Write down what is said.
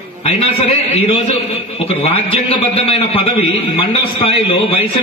అయినా సరే ఈ రోజు ఒక రాజ్యాంగబద్ధమైన పదవి మండల స్థాయిలో వైస్.